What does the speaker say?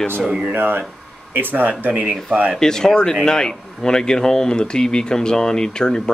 So you're not. It's not donating at 5. It's hard at night when I get home and the TV comes on. You turn your